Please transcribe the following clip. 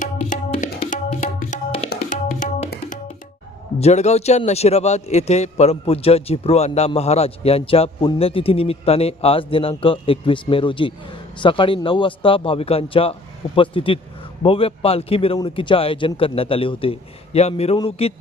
जळगावच्या नशिराबाद येथे परमपूज्य झिपरू अण्णा महाराज यांच्या पुण्यतिथीनिमित्ताने आज दिनांक 21 मे रोजी सकाळी 9 वाजता भाविकांच्या उपस्थितीत भव्य पालखी मिरवणुकीचे आयोजन करण्यात आले होते. या मिरवणुकीत.